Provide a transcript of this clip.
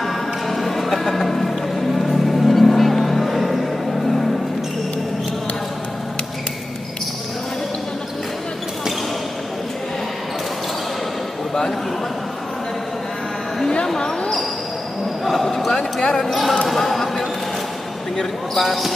Udah banyak di rumah. Dia mau. Anak kucing banyak piara di rumah, kalau mau ambil. Pinggir depan.